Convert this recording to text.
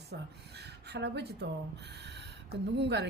할아버지도 그 누군가를.